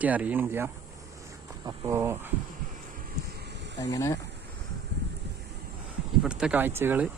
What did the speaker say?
അറിയണില്ല. അപ്പോൾ അങ്ങനെ ഇവിടുത്തെ കാഴ്ചകൾ.